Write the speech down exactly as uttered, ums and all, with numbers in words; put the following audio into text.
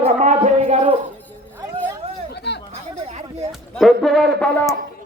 రమాదేవి గారు, పెద్దవారిపాలెం.